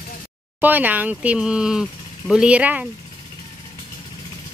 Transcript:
Po ng Team Buliran.